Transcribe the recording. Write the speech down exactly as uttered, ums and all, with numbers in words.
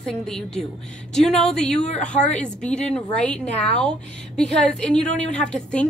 Thing that you do. Do you know that your heart is beating right now? Because, and you don't even have to think.